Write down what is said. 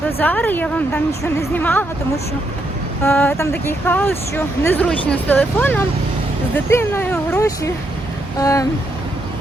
До Зари, я вам там нічого не знімала, тому що там такий хаос, що незручно з телефоном, з дитиною, гроші.